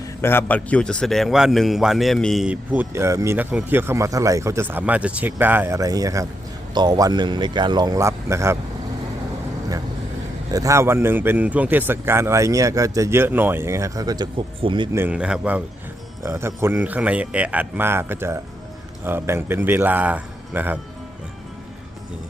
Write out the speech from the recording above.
นะครับบัตรคิวจะแสดงว่า 1 วันเนี่ยมีนักท่องเที่ยวเข้ามาเท่าไหร่เขาจะสามารถจะเช็คได้อะไรเงี้ยครับต่อวันหนึ่งในการรองรับนะครับ นะ แต่ถ้าวันหนึ่งเป็นช่วงเทศกาลอะไรเงี้ยก็จะเยอะหน่อยนะฮะเขาก็จะควบคุมนิดนึงนะครับว่าถ้าคนข้างในแออัดมากก็จะ แบ่งเป็นเวลานะครับ นี่